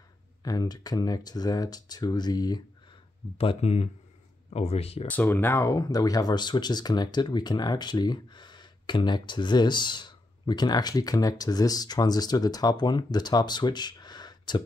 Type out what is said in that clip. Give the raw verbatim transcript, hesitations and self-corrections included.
and connect that to the button over here. So now that we have our switches connected, we can actually connect this. We can actually connect this transistor, the top one, the top switch, to